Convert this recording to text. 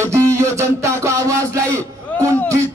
यदि यो जनताको आवाजलाई कुण्ठित।